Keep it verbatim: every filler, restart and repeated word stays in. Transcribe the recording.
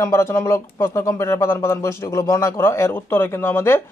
Number রচনামূলক প্রশ্ন, computer প্রধান প্রধান বৈশিষ্ট্যগুলো বর্ণনা করো, এর উত্তরে কিন্তু আমাদের।